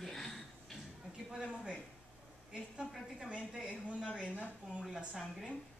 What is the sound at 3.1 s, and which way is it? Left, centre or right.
A woman's voice, right.